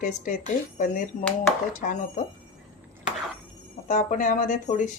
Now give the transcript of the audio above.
Taste येते, पनीर मऊ होतं, छान होतं. आता आपण यामध्ये थोडीशी.